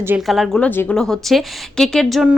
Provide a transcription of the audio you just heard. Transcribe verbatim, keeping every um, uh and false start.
Jail কালারগুলো, যেগুলো হচ্ছে কেকের জন্য।